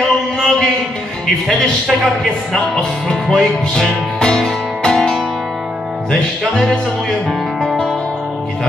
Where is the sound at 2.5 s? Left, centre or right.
Centre.